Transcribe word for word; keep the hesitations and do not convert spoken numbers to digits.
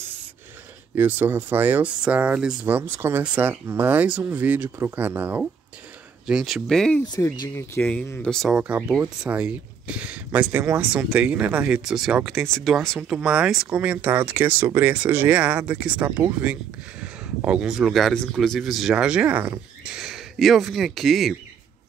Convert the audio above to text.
Eu sou Rafael Sales, vamos começar mais um vídeo pro canal. Gente, bem cedinho aqui ainda, o sol acabou de sair. Mas tem um assunto aí, né, na rede social que tem sido o assunto mais comentado, que é sobre essa geada que está por vir. Alguns lugares, inclusive, já gearam. E eu vim aqui